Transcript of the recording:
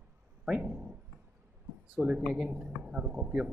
Fine. So let me again have a copy of